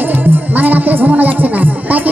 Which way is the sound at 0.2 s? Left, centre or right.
Right.